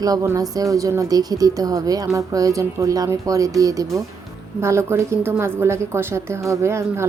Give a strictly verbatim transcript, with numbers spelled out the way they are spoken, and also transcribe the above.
লবণ আছে, ওই জন্য দেখে দিতে হবে। আমার প্রয়োজন পড়লে আমি পরে দিয়ে দেব। ভালো করে কিন্তু মাছগুলাকে কষাতে হবে। আমি ভালো।